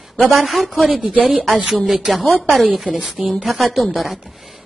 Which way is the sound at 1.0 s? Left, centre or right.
Right.